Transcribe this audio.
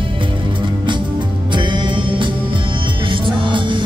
Ты ждешь.